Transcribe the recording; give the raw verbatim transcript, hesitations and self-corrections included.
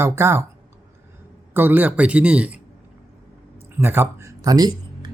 เก้า ก็เลือกไปที่นี่ นะครับตอนนี้